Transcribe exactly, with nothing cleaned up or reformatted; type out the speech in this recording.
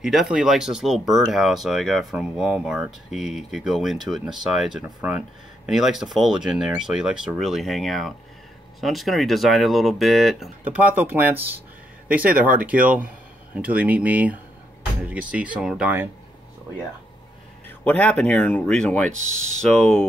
He definitely likes this little birdhouse I got from Walmart. He could go into it in the sides and the front. And he likes the foliage in there, so he likes to really hang out. So I'm just going to redesign it a little bit. The potho plants, they say they're hard to kill until they meet me. As you can see, some are dying. So yeah. What happened here and the reason why it's so